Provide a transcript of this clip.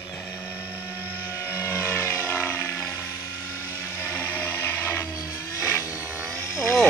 โอ้